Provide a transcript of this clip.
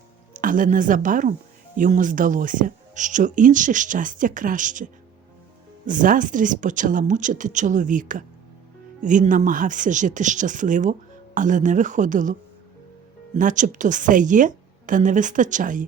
Але незабаром йому здалося, що в інших щастя краще. Заздрість почала мучити чоловіка. Він намагався жити щасливо, але не виходило. Начебто все є, та не вистачає.